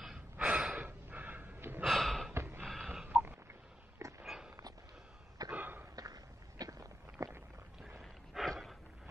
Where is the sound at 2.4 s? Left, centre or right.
Right.